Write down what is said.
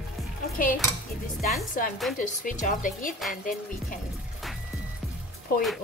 Okay, it is done. So I'm going to switch off the heat and then we can pour it.